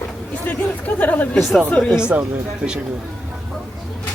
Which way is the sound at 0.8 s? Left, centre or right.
Left.